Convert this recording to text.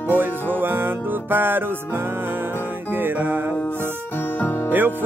Pois voando para os mangueirais. Eu fui.